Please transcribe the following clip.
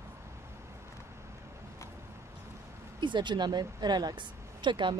I zaczynamy relaks. Czekamy.